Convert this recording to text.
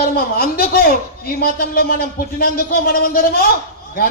ధర్మం. అందుకు ఈ మతంలో మనం పుట్టినందుకు మనమందరము.